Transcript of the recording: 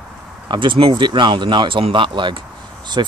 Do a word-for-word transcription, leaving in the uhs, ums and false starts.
I've just moved it round and now it's on that leg. So if